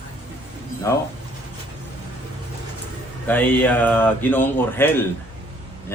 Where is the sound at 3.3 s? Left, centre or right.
Centre.